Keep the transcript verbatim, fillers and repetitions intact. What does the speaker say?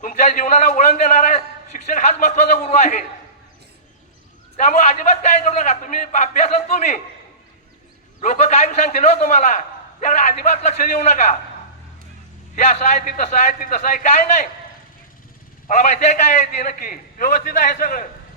तुमच्या जीवनाला वळण देणार आहे शिक्षक हाच महत्वाचा गुरु आहे. त्यामुळे अजिबात काय करू नका तुम्ही. अभ्यासात तुम्ही लोक काय बी सांगतील हो तुम्हाला, त्याकडे अजिबात लक्ष देऊ नका. हे असं आहे, ते तसं आहे, ते तसं आहे, काय नाही. मला माहिती आहे काय आहे ते नक्की व्यवस्थित आहे सगळं.